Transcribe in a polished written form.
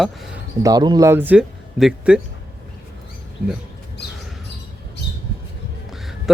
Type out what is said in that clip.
দারুণ লাগছে দেখতে। তা।